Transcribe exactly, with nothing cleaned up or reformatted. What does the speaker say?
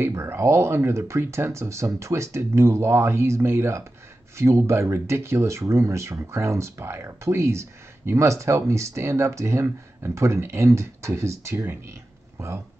Labor, all under the pretense of some twisted new law he's made up, fueled by ridiculous rumors from Crownspire. Please, you must help me stand up to him and put an end to his tyranny. Well,